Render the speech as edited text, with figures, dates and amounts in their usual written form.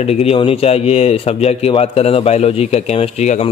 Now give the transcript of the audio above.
Degree होनी चाहिए। Subject की बात करें तो बायोलॉजी का, केमिस्ट्री का।